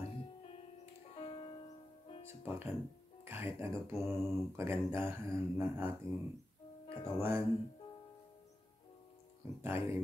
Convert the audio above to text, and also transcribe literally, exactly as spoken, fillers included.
Sapagkat kahit ano pong kagandahan ng ating katawan, kung tayo ay